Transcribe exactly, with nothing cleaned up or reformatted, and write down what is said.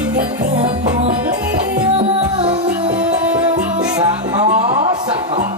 Sakno, sakno.